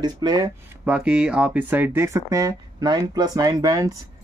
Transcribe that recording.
Display है। बाकी आप इस साइड देख सकते हैं 9+9 बैंड्स।